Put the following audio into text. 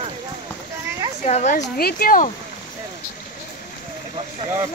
Τραβάς βίντεο.